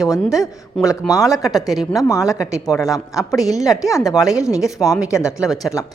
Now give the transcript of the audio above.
வந்து உங்களுக்கு மாலை கட்ட தெரியும்னா மாலை கட்டி போடலாம். அப்படி இல்லாட்டி அந்த வளையல் நீங்கள் சுவாமிக்கு அந்த இடத்துல வச்சிடலாம்.